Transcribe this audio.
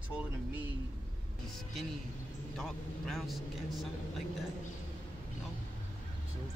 Taller than me, he's skinny, dark brown skin, something like that. You know? So.